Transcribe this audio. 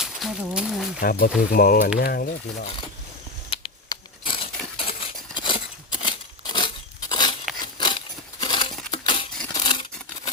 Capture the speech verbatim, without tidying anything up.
ไม่รู้ไง ครับบ่ถึกหมองกันย่างเด้อพี่น้อง